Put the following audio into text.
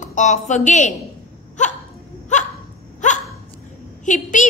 Off again. Ha, ha, ha. Hippie.